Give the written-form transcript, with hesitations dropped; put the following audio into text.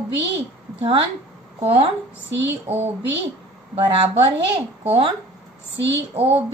B धन कोण COB बराबर है कोण COB।